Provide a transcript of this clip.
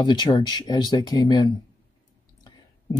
Of the church as they came in.